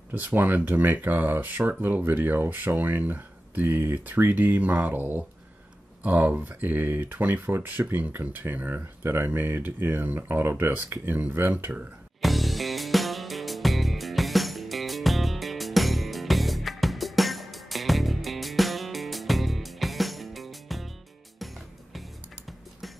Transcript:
Just wanted to make a short little video showing the 3D model of a 20-foot shipping container that I made in Autodesk Inventor.